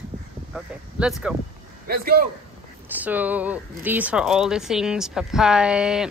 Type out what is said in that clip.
Okay, let's go. Let's go! So these are all the things: papaya.